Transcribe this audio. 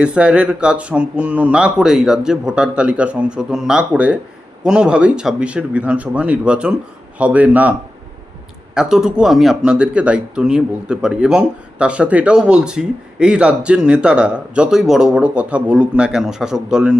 এসআইআরের কাজ সম্পূর্ণ না করে, এই রাজ্যে ভোটার তালিকা সংশোধন না করে কোনোভাবেই 26-এর বিধানসভা নির্বাচন হবে না। এতটুকু আমি আপনাদেরকে দায়িত্ব নিয়ে বলতে পারি। এবং তার সাথে এটাও বলছি, এই রাজ্যের নেতারা যতই বড় বড় কথা বলুক না কেন, শাসক দলের।